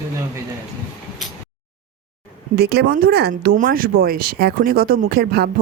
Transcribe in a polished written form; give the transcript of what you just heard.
দেখলে বন্ধুরা, 2 মাস বয়স, এখনই কত মুখের ভাব।